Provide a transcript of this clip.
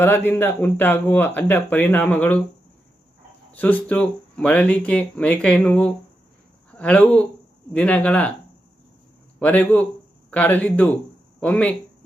ಜ್ವರದಿಂದ ಉಂಟಾಗುವ ಅಡ್ಡ ಪರಿಣಾಮಗಳು ಸುಸ್ತು, ಬಳಲಿಕೆ, ಮೈಕೈ ನೋವು ಹಲವು ದಿನಗಳ ವರೆಗೂ ಕಾಡಲಿದ್ದು, ಒಮ್ಮೆ.